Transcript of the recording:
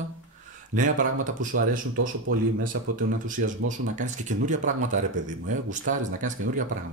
Νέα πράγματα που σου αρέσουν τόσο πολύ μέσα από τον ενθουσιασμό σου να κάνεις και καινούρια πράγματα, ρε παιδί μου. Γουστάρεις να κάνεις καινούρια πράγματα.